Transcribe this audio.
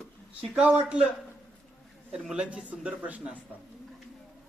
शिका वाटलं तर मुलांची सुंदर प्रश्न असतात.